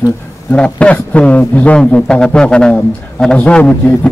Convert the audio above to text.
De la perte, disons, par rapport à la zone qui a été